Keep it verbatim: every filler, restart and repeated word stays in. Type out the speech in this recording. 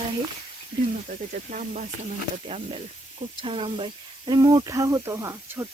आहे भीमा त्याच्यातला आंबा असं म्हणतात त्या आंब्याला. खूप छान आंबा आहे आणि मोठा होतो हा, छोटा.